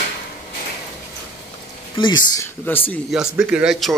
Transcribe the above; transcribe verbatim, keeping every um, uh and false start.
Please, you can see he has made a right choice.